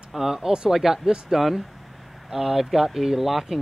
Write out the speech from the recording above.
Also, I got this done. I've got a locking